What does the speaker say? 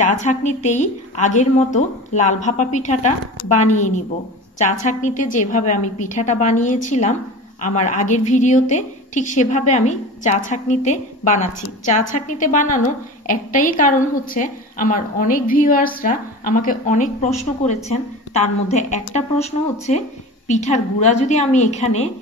চা ছাঁকনিতেই আগের মতো লাল ভাপা পিঠাটা বানিয়ে নিব। চা ছাঁকনিতে যেভাবে আমি পিঠাটা বানিয়েছিলাম আমার আগের ভিডিওতে, ঠিক সেভাবে আমি চা ছাঁকনিতে বানাচ্ছি। চা ছাঁকনিতে বানানোর একটাই কারণ হচ্ছে, আমার অনেক ভিউয়ার্সরা আমাকে অনেক প্রশ্ন করেছেন, তার মধ্যে একটা প্রশ্ন হচ্ছে, পিঠার গুঁড়া যদি আমি এখানে